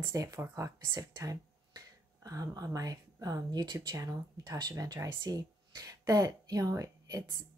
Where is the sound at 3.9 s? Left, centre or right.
Right.